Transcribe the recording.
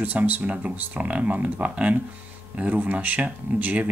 Rzucamy sobie na drugą stronę. Mamy 2n równa się 9.